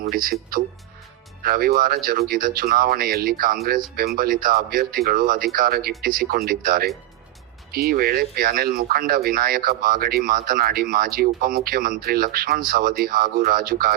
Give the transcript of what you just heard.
ಮೂಡಿಸಿತ್ತು. ರವಿವಾರ ಜರುಗಿದ ಚುನಾವಣೆಯಲ್ಲಿ ಕಾಂಗ್ರೆಸ್ ಬೆಂಬಲಿತ ಅಭ್ಯರ್ಥಿಗಳು ಅಧಿಕಾರ ಗಿಟ್ಟಿಸಿಕೊಂಡಿದ್ದಾರೆ. ಈ ವೇಳೆ ಪ್ಯಾನೆಲ್ ಮುಖಂಡ ವಿನಾಯಕ ಬಾಗಡಿ ಮಾತನಾಡಿ ಮಾಜಿ ಉಪಮುಖ್ಯಮಂತ್ರಿ ಲಕ್ಷ್ಮಣ್ ಸವದಿ ಹಾಗೂ ರಾಜು.